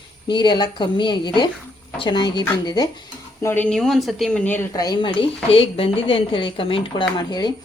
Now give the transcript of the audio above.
ನೀರೆಲ್ಲ ಕಮ್ಮಿ ಆಗಿದೆ, ಚೆನ್ನಾಗಿ ಬಂದಿದೆ ನೋಡಿ. ನೀವು ಒಂದು ಸತಿ ಮನೆಯಲ್ಲಿ ಟ್ರೈ ಮಾಡಿ ಹೇಗೆ ಬಂದಿದೆ ಅಂಥೇಳಿ ಕಮೆಂಟ್ ಕೂಡ ಮಾಡಿ ಹೇಳಿ.